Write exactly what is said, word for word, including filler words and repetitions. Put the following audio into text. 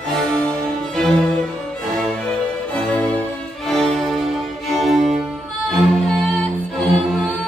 (no speech)